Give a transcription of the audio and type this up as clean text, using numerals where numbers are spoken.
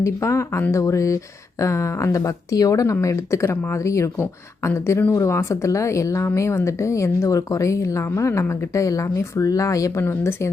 கண்டிப்பாக அந்த ஒரு அந்த பக்தியோடு நம்ம எடுத்துக்கிற மாதிரி இருக்கும். அந்த திருநூறு வாசத்தில் எல்லாமே வந்துட்டு எந்த ஒரு குறையும் இல்லாமல் நம்மக்கிட்ட எல்லாமே ஃபுல்லாக ஐயப்பன் வந்து.